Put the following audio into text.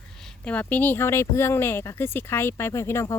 แต่ว่าปีนี้เฮาได้เพื่องแหน่ก็คือสิไคไปพ่อแม่พี่น้องเพราะ